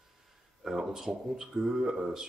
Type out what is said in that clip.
On se rend compte que